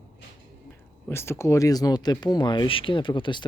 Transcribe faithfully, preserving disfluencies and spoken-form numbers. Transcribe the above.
Ось такого різного типу маючки, наприклад, ось.